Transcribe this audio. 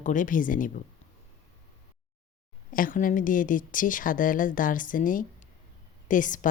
করে ভেজে নেব। এখন আমি দিয়ে দিচ্ছি সাদা এলাচ, দারচিনি, তেজপাতা।